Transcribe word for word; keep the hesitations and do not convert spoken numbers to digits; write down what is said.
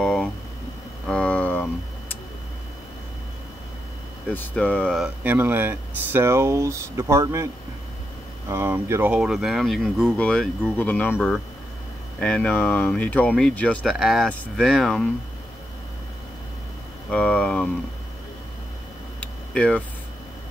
Um, it's the Eminent Sales Department. Um, get a hold of them. You can Google it. Google the number. And um, he told me just to ask them um, if